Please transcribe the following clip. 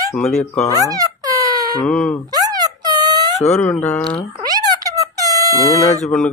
சுமதி அக்கா. சோறு வேண்டா. மீனாட்சி பொண்ணு.